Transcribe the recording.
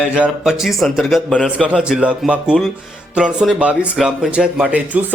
2025 અંતર્ગત બનાસકાંઠા જિલ્લામાં કુલ 322 ગ્રામ પંચાયત માટે ચુસ્ત.